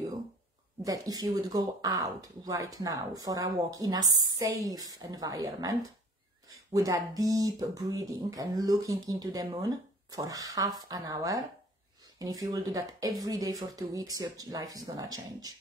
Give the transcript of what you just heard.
You that if you would go out right now for a walk in a safe environment with a deep breathing and looking into the moon for half an hour, and if you will do that every day for 2 weeks, your life is gonna change.